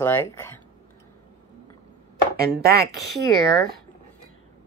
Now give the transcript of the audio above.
Like. And back here,